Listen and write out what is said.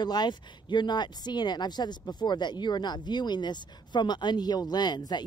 Life, you're not seeing it. And I've said this before, that you are not viewing this from an unhealed lens, that